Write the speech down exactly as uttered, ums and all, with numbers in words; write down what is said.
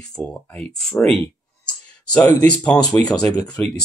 four eight three. So this past week I was able to complete this.